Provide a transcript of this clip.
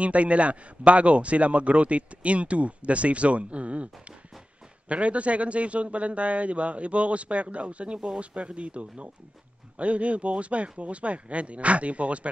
Hinihintay nila bago sila mag-rotate into the safe zone. Pero ito, second safe zone pa lang tayo, di ba? I-focus fire daw. Saan yung focus fire dito? No. Ayun, ayun, focus fire, focus fire. Ayan, tingnan natin yung focus fire.